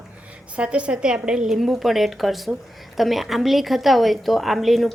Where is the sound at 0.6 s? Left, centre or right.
Centre.